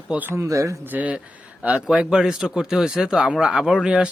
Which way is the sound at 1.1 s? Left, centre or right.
Centre.